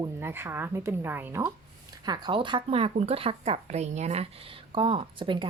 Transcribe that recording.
คุณนะคะ ไม่เป็นไรเนาะ หากเขาทักมาคุณก็ทักกลับอะไรอย่างเงี้ยนะ ก็จะเป็นการ